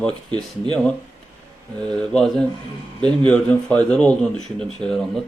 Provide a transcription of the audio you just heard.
Vakit geçsin diye ama bazen benim gördüğüm faydalı olduğunu düşündüğüm şeyler anlat.